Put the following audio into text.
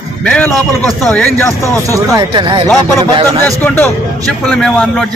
మేమే లోపలికి వస్తాం, ఏం చేస్తామో చూస్తాం. లోపల భద్రం చేసుకుంటూ షిప్పులు మేము అన్లోడ్.